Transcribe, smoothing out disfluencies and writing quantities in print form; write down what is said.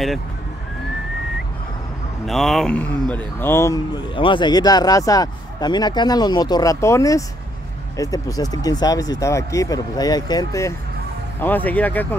Miren. No, hombre, no, hombre. Vamos a seguir la raza. También acá andan los motorratones. Pues quién sabe si estaba aquí, pero pues ahí hay gente. Vamos a seguir acá con